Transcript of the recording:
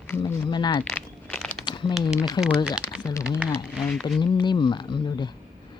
มันไม่น่า ไม่ค่อย work อะสรุปง่ายๆมันเป็นนิ่มๆอะมันดูดิ